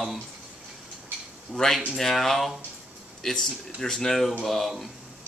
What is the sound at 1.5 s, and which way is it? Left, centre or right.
Speech, centre.